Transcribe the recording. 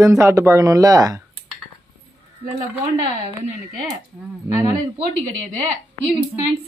சாப்பிட்டு பார்க்கணும்ல. இல்ல இல்ல, போண்டா வேணும் எனக்கு. அதனால இது போட்டி கிடையாது, ஈவினிங் ஸ்நாக்ஸ்.